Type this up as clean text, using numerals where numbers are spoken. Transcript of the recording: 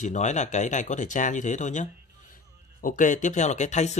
Chỉ nói là cái này có thể tra như thế thôi nhé. Ok, tiếp theo là cái thay sửa.